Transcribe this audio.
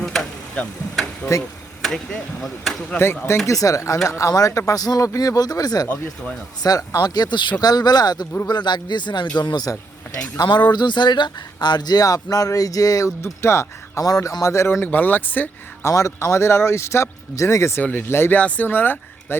জানবো। তো দেখতে আমাদের চোখ রাখুন। Thank you sir. আমি আমার একটা পার্সোনাল ওপিনিয়ন বলতে পারি sir? Obviously, why not? Sir, আমাকে এত সকালবেলা, এত ভোরবেলা ডাক দিয়েছেন, আমি ধন্য sir. Thank you. আমার অর্জন স্যার এটা। আর যে আপনার এই যে উদ্যোগটা আমাদের অনেক ভালো লাগছে। আমাদের আরও স্টাফ জেনে গেছে অলরেডি, লাইভে আছে ওনারা। লাইভ।